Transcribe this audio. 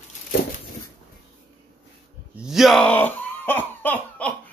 Yo!